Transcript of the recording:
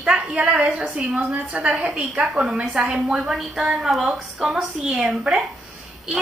Y a la vez recibimos nuestra tarjetica con un mensaje muy bonito de Almabox, como siempre. Y